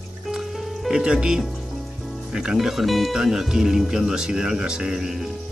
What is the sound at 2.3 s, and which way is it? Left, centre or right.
Speech, centre.